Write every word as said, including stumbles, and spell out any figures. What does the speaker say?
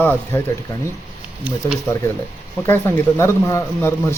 अध्याय त्या ठिकाणी याचा विस्तार केलेला आहे. मग काय सांगितलं? नारद महा नारद महर्षी.